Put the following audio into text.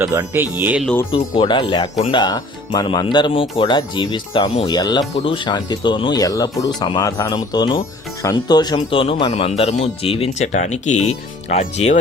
అంటే ఏ లోటు కూడా లేకుండా మనమందరము కూడా జీవిస్తాము. ఎల్లప్పుడూ శాంతితోనూ, ఎల్లప్పుడూ సమాధానంతోనూ, సంతోషంతోనూ మనమందరము జీవించటానికి ఆ జీవ.